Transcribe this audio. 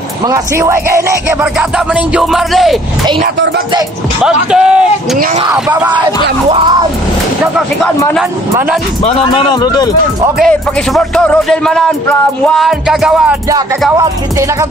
Mga siway kay ni kay barkada maning Jumar ni. Ignator Bagtik. Bagtik! Nga nga, bye-bye from one. Ikaw ko si Kon, Manan, Manan. Manan, Manan, Rodel. Okay, paki-support ko Rodel Manan from One Kagawad. Ya, Kagawad, hindi na.